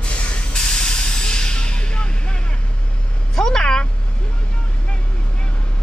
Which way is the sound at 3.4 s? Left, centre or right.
Centre.